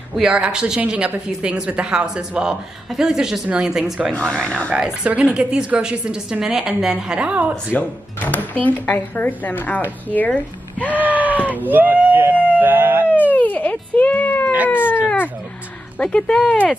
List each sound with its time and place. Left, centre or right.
0.2 s a woman's voice: centre
4.3 s speech: centre
4.7 s a woman's voice: centre
7.7 s speech: left
10.9 s screaming: right
12.5 s emergency vehicle: right
13.1 s a sound: left
14.7 s speech: left
16.0 s speech: centre